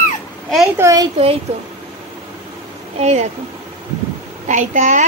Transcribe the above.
এই তো এই তো এই তো, এই দেখো তাইতা।